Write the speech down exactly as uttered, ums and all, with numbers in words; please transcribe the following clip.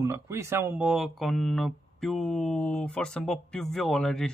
Qui siamo un po' con più, forse un po' più viola.